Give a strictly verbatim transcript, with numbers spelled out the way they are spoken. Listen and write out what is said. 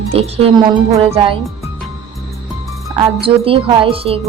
দেখে মন ভরে যায়। আর যদি হয় সেগুলো।